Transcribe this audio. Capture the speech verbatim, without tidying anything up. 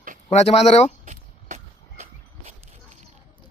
कुणाचे मांजर आहे हो?